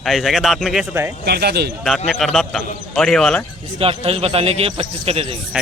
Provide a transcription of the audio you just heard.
ऐसा क्या? दांत में कैसा था? करता तो. दांत में करदात था. और ये वाला? इसका 28 बताने के, 25 का दे देंगे.